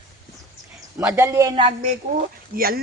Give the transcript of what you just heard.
ಮೊದಲು ಏನಾಗಬೇಕು? ಎಲ್ಲ.